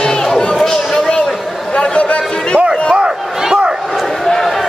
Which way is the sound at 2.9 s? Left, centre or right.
Centre.